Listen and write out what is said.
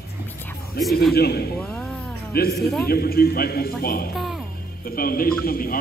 Be careful. Ladies and gentlemen, Wow. See this is the that? Infantry Rifle What is Squad, that? The foundation of the